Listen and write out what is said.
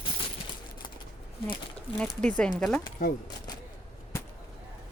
Neck ಡಿಸೈನ್ಗಲ್ಲ? ಹೌದು.